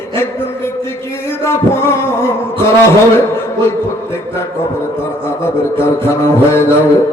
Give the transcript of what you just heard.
একজন ব্যক্তিকে দাফন করা হবে, ওই প্রত্যেকটা কবরে তার আযাবের কারখানা হয়ে যাবে।